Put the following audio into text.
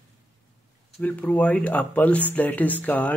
Will provide a pulse that is called